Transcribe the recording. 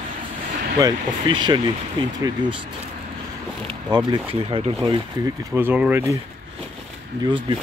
Well, officially introduced publicly. I don't know if it was already used before.